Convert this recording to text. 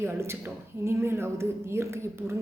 அழிச்சிட்டோம். இனிமேலாவது இயற்கையை புரிஞ்சு.